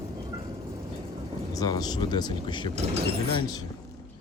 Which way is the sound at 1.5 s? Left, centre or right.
Centre.